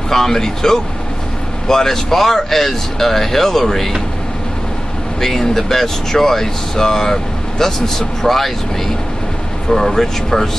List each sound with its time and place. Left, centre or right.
0.1 s speech: centre
5.2 s speech: centre